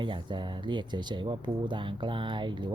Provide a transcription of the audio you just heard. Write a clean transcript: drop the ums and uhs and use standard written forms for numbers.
อยากจะเรียกเฉยๆว่าภูด่างกลายหรือ